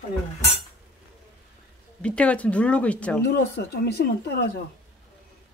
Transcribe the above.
아유, 밑에가 좀 누르고 있죠? 눌었어. 좀 있으면 떨어져.